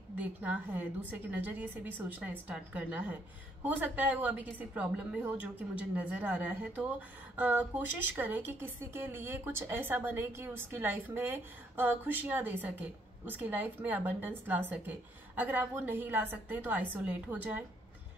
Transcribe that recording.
देखना है, दूसरे के नज़रिए से भी सोचना स्टार्ट करना है। हो सकता है वो अभी किसी प्रॉब्लम में हो जो कि मुझे नज़र आ रहा है, तो कोशिश करें कि किसी के लिए कुछ ऐसा बने कि उसकी लाइफ में खुशियाँ दे सके, उसकी लाइफ में अबंडेंस ला सके। अगर आप वो नहीं ला सकते तो आइसोलेट हो जाए।